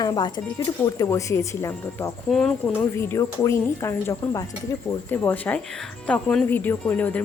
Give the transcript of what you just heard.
বাচ্চাদেরকে একটু পড়তে বসিয়েছিলাম। তো তখন কোনো ভিডিও করিনি, কারণ যখন বাচ্চাদেরকে পড়তে বসায় তখন ভিডিও করলে ওদের।